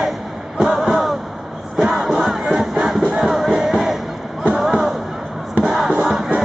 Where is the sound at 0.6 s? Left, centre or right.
Centre.